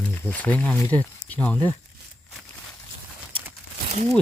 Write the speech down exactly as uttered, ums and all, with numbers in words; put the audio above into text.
นี่ก็สวยงามอยู่เด้อพี่น้องเด้อ อู้